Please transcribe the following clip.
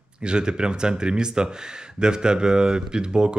І жити прямо в центрі міста, де в тебе під боком.